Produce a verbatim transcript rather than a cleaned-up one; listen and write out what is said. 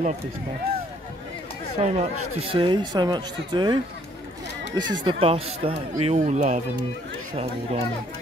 Love this bus. So much to see, so much to do. This is the bus that we all love and travelled on.